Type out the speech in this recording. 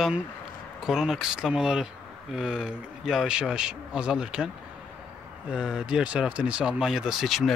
Korona kısıtlamaları yavaş yavaş azalırken diğer taraftan ise Almanya'da seçimler.